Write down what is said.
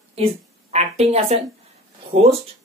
is acting as a host.